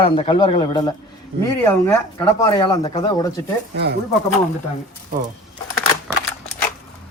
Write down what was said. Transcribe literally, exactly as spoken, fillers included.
அந்த கல்வர்களை விடலை. மீறி அவங்க கடப்பாறையால் அந்த கதவை உடைச்சிட்டு உள்பக்கமாக வந்துட்டாங்க. ஓ.